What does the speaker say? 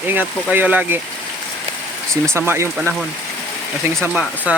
Ingat po kayo lagi. Kasi masama yung panahon. Kasing sama sa